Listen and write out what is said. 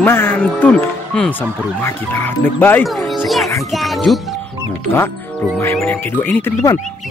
Mantul. Sampai rumah kita rawat baik-baik. Sekarang kita lanjut buka rumah hewan yang kedua ini teman-teman.